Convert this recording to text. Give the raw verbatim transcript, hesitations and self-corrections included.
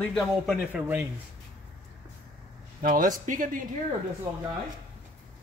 Leave them open if it rains. Now let's peek at the interior of this little guy.